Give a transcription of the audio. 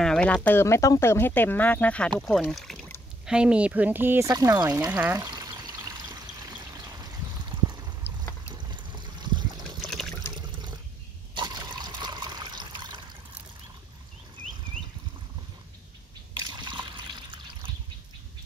เวลาเติมไม่ต้องเติมให้เต็มมากนะคะทุกคน ให้มีพื้นที่สักหน่อยนะคะ